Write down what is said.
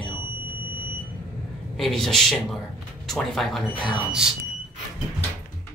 Maybe he's a Schindler, 2,500 pounds.